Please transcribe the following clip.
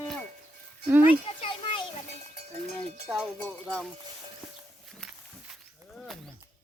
ว ใส่ไม้บัดนี้ ใส่ไม้เก้าโบดำ